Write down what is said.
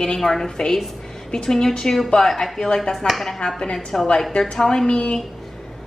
Beginning or a new phase between you two, but I feel like that's not going to happen until, like, they're telling me.